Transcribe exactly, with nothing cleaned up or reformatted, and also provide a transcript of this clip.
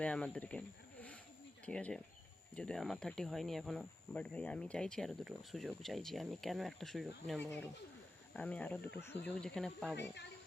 আমাদেরকে, ঠিক আছে? যদিও আমার থার্টি হয়নি এখনও, বাট ভাই আমি চাইছি আরও দুটো সুযোগ চাইছি। আমি কেন একটা সুযোগ নেবো আরও? আমি আরও দুটো সুযোগ যেখানে পাবো।